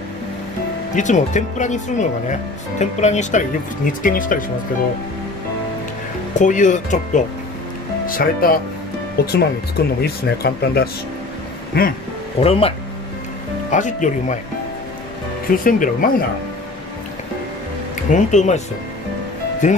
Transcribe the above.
いつも天ぷらにするのがね、天ぷらにしたり、よく煮付けにしたりしますけど、こういうちょっと洒落たおつまみ作るのもいいっすね。簡単だし。うん、これうまい。アジよりうまい。九千びらうまいな。ほんとうまいっすよ。全